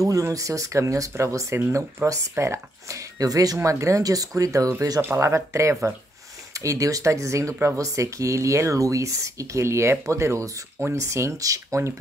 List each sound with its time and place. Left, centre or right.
0.0 s speech: right
3.5 s speech: right
5.1 s speech: right